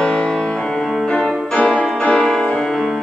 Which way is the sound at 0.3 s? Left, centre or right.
Centre.